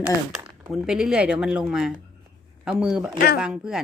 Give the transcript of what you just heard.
เออ หมุนไปเรื่อยๆ เดี๋ยวมันลงมา เอามืออย่าบังเพื่อน